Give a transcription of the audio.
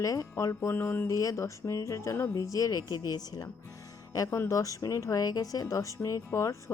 অল্প নুন দিয়ে 10 মিনিটের জন্য ভিজিয়ে রেখে দিয়েছিলাম। এখন 10 মিনিট হয়ে গেছে। 10 মিনিট পর।